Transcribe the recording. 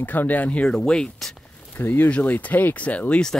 Come down here to wait, because it usually takes at least a